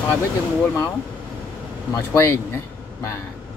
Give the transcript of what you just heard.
ហើយវាយើងមួលមកឆ្វេងណាបាទ។